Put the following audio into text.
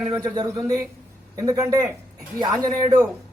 నిర్వహించడం జరుగుతుంది. ఎందుకంటే ఈ ఆంజనేయుడు